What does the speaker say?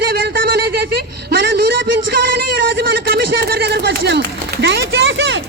వెళ్తామనేసి మనం నిరూపించుకోవాలని ఈ రోజు మన కమిషనర్ గారి దగ్గరకు వచ్చినాము. దయచేసి.